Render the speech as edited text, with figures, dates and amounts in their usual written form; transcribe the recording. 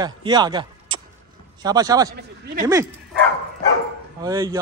ये आ गया, शाबाश शाबाश जिम्मी। ओए।